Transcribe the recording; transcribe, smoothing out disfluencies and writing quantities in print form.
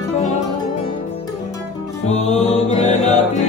Sobre la